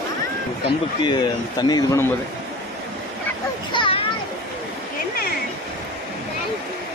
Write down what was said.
கம்புக்கு தண்ணி இது பண்ணும்போது. என்ன?